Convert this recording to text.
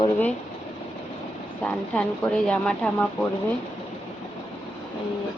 করবে, স্নান টান করে জামা ঠামা পরবে। এই।